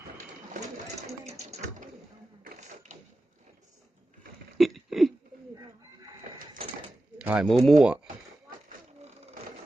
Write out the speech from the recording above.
ถ่ายมั่วๆ